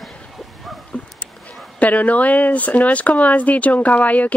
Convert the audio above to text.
Pero no es como has dicho, un caballo que